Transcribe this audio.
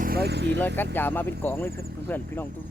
รอยขี่รอยกัดหญ้ามาเป็นกองเลยเพื่อนๆพี่น้องทุก